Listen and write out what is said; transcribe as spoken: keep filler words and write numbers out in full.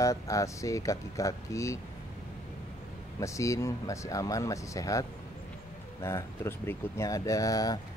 A C, kaki-kaki, mesin masih aman, masih sehat. Nah, terus berikutnya ada.